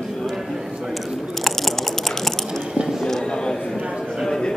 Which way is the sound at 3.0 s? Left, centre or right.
Centre.